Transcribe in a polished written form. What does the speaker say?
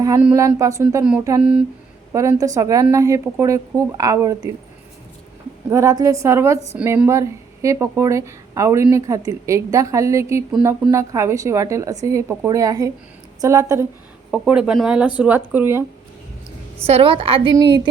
लहान मुलांपासून तर मोठ्यांपर्यंत सगळ्यांना हे पकोडे खूप आवडतील. घरातले सर्वच मेंबर हे पकोडे आवडीने खातील. एकदा खाल्ले की पुन्हा पुन्हा खावेसे वाटेल असे हे पकोडे आहे. चला तर पकोडे बनवायला सुरुवात करूया. सर्वात आधी मी इथे